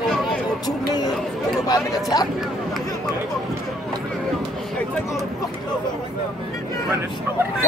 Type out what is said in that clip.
On 2 knees, ain't nobody make a tackle. Hey, take all the fucking gloves off right now, man.